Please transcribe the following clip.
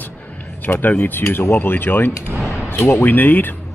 So I don't need to use a wobbly joint. So what we need